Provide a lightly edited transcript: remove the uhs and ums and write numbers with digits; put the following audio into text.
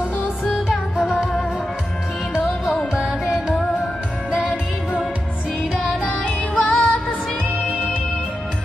の姿は昨日までの何も知らない私。